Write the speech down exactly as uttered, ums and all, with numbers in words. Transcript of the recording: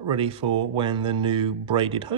ready for when the new braided hose.